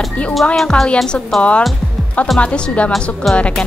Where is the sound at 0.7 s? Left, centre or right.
Centre.